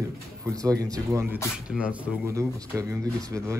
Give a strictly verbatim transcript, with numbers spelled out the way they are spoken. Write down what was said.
Volkswagen Tiguan две тысячи тринадцатого года выпуска, объем двигателя два.